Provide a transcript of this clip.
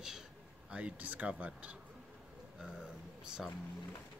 I discovered some